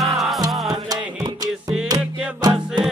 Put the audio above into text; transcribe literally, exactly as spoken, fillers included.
नहीं किसी के बस।